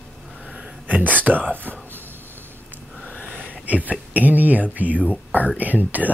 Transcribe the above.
and stuff. If any of you are into